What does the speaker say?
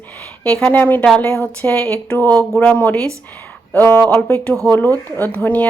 এখানে আমি ডালে হচ্ছে একটু গুঁড়া মরিচ, অল্প একটু হলুদ, ধনিয়া।